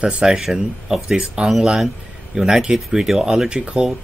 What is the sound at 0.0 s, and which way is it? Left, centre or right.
Speech, right.